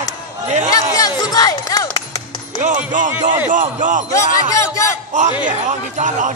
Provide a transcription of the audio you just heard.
เยี่ยม เยี่ยม สุดเลย เร็ว โยก โยก โยก โยก โยก โยก โยก โยก ออกดิ ออกดิ จอด ออก